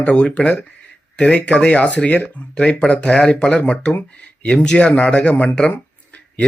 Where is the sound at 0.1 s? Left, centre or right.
Centre.